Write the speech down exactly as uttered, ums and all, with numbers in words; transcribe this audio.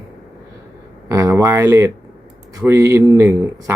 อ่า wireless สาม in หนึ่ง